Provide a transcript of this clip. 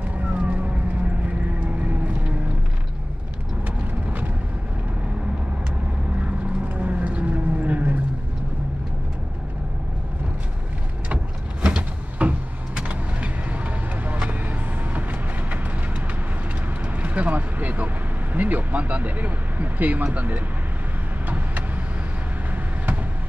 お疲れ様です。燃料満タンで、軽油満タンで。